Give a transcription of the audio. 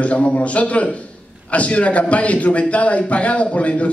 Llamamos nosotros, ha sido una campaña instrumentada y pagada por la industria.